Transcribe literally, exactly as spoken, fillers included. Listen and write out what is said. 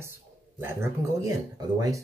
Lather up and go again. Otherwise,